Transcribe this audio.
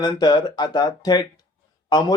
नंतर आता थेट अमोल.